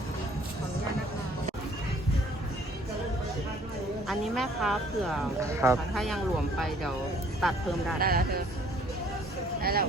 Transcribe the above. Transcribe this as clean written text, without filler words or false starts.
ขออนุญาตนะคะ อันนี้แม่ค้าเผื่อ ครับ ถ้ายังหลวมไปเดี๋ยวตัดเพิ่มได้ ได้แล้วเธอ ได้แล้ว